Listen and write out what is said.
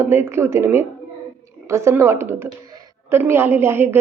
इतकी होते ना मी, प्रसन्न वाटत होतं. तर मी आलेले आहे.